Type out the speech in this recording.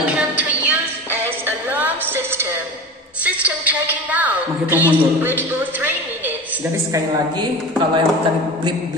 Welcome to use as alarm system. System checking now. Menghitung mundur. Wait for 3 minutes. Jadi sekali lagi, kalau yang tadi blip.